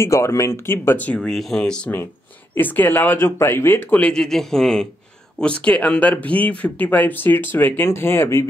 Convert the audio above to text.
Government की बची हुई हैं इसमें। इसके अलावा जो प्राइवेट कॉलेजेज हैं उसके अंदर भी 55 सीट्स वैकेंट हैं अभी।